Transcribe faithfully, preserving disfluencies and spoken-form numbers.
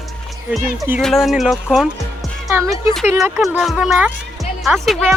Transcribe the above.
এই যে কি করলে জানি লক্ষণ? আমি কিছুই লক্ষণ বলবো না। আশিক ভাই।